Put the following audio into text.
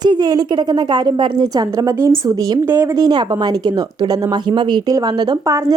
ജയിലിൽ കിടക്കുന്ന കാര്യം പറഞ്ഞ് ചന്ദ്രമതിയും സുധിയും രേവതിനെ അപമാനിക്കുന്നു. തുടർന്ന് മഹിമ വീട്ടിൽ വന്നതും പറഞ്ഞ.